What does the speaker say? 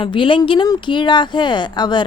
விலங்கினும் கீழாக அவர்.